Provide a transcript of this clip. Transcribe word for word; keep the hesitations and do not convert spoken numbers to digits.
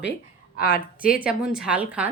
আর যে যেমন ঝাল খান।